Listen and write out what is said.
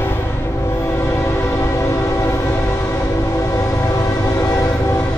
(no speech)